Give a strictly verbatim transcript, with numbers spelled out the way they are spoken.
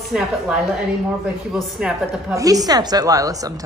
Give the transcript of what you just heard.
Snap at Lila anymore, but he will snap at the puppy. He snaps at Lila sometimes.